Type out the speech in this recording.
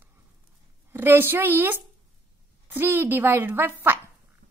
Ratio is 3 divided by 5.